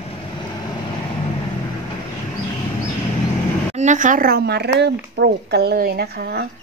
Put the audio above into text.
นะคะเรามาเริ่มปลูกกันเลยนะคะ